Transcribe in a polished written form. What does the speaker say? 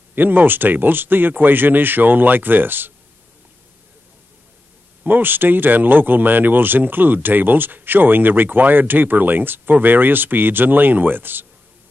In most tables, the equation is shown like this. Most state and local manuals include tables showing the required taper lengths for various speeds and lane widths.